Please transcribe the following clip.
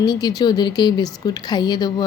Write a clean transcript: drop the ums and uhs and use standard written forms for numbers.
কিছু, ওদেরকে এই বিস্কুট খাইয়ে দেবো।